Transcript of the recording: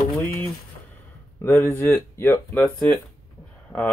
Believe that is it. Yep, that's it.